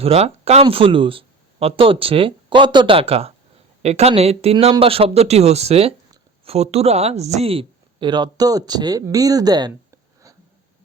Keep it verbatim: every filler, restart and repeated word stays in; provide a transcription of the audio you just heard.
বন্ধুরা, কাম ফুলুস অর্থ হচ্ছে কত টাকা। এখানে তিন নম্বর শব্দটি হচ্ছে ফতুরা জিপ, এর অর্থ হচ্ছে বিল দেন।